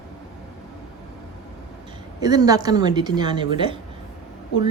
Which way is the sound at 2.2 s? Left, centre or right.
Centre.